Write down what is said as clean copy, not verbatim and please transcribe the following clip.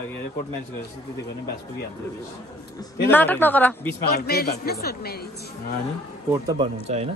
Court marriage गरेपछि त्यति गर्ने बास पुगिहाल्छ। नाटक नगर। बिचमा अनि कोर्ट त बनाउँछ होइन।